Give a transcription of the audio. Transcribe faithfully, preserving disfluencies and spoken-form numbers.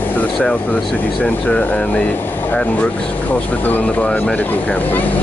To the south of the city centre and the Addenbrooke's Hospital and the Biomedical Campus.